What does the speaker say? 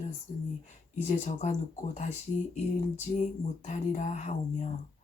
들었으니 이제 저가 눕고 다시 일지 못하리라 하오며.